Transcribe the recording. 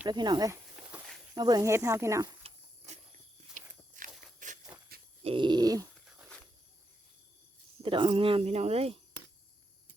แล้วพี่น้องเอ้ย มาเบิ่งเฮ็ดเฮาพี่น้อง อี แต่ดอกงามๆพี่น้องเอ้ย